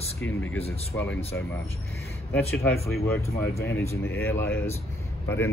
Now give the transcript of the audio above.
Skin because it's swelling so much. That should hopefully work to my advantage in the air layers, but in